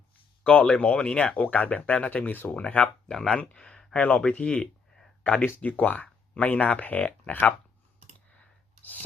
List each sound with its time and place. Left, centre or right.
0.4 s speech: centre
3.3 s speech: centre
3.9 s speech: left
4.2 s speech: centre
8.4 s a sound: left